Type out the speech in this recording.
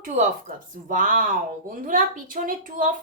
Two of Cups. Wow বন্ধুরা, পিছনে two of